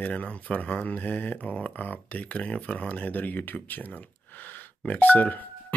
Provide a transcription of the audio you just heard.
मेरा नाम फ़रहान है और आप देख रहे हैं फ़रहान हैदर यूट्यूब चैनल। मैं अक्सर।